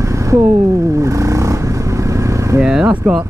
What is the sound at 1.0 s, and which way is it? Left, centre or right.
Vehicle, right.